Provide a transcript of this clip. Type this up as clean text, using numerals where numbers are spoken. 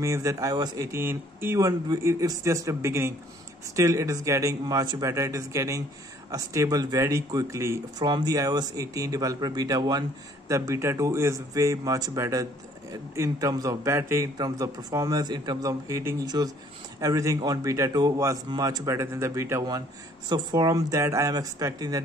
Means that iOS 18, even it's just a beginning, still it is getting much better. It is getting stable very quickly. From the iOS 18 developer beta 1, the beta 2 is way much better in terms of battery, in terms of performance, in terms of heating issues. Everything on beta 2 was much better than the beta 1. So from that I am expecting that